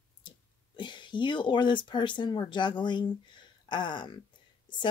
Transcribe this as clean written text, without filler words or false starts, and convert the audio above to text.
You or this person were juggling.